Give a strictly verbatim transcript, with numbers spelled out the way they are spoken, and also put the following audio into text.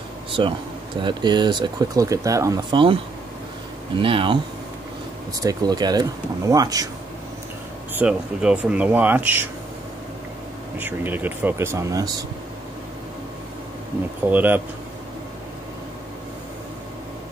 So that is a quick look at that on the phone. And now let's take a look at it on the watch. So if we go from the watch, make sure we can get a good focus on this. I'm gonna pull it up.